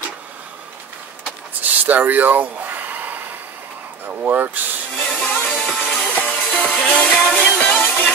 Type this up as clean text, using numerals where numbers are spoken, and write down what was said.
It's a stereo. That works.